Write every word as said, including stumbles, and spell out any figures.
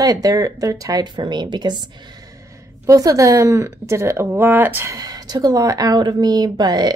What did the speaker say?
They're, they're tied for me because both of them did a lot, took a lot out of me, but